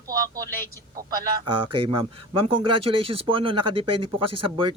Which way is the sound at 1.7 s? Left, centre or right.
Centre.